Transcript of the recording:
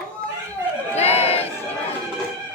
Jai Shivaji.